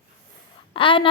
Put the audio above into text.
And